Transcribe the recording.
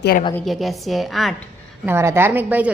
અત્યારે વાગી ગયા છે 8 અને મારા ધાર્મિક ભાઈ જો.